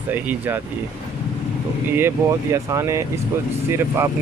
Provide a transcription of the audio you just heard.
सही जाती है। तो ये बहुत ही आसान है, इसको सिर्फ आपने।